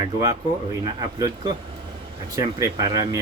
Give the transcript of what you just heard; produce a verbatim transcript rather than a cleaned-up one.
Ginagawa ko o ina-upload ko. At syempre para may